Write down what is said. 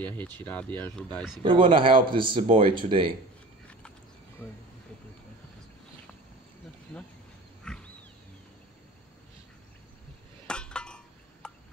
A retirada e ajudar esse We're gonna help this boy today. Não.